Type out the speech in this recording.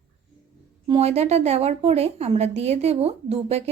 ময়দাটা দেওয়ার পরে আমরা দিয়ে দেব 2 প্যাকেট।